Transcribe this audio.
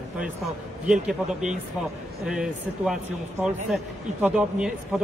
To jest to wielkie podobieństwo z sytuacją w Polsce i podobnie.